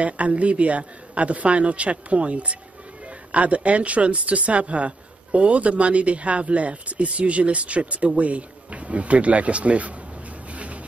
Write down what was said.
And Libya at the final checkpoint. At the entrance to Sabha, all the money they have left is usually stripped away. You treat like a slave.